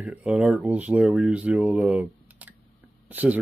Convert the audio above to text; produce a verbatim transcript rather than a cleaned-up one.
On Art Wolf's Lair, we use the old uh, scissor.